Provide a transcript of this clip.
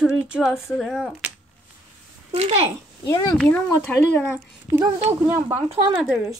들어있을 줄 알았어요. 근데 얘는 얘놈과 다르잖아. 이놈도 그냥 망토 하나 들어있어.